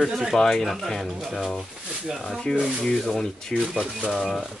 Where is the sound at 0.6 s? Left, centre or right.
Centre.